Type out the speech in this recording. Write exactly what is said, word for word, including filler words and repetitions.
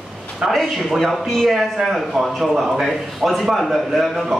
嗱，呢啲全部有 B S 咧去 control 㗎，OK？我只不過係略略咁樣講。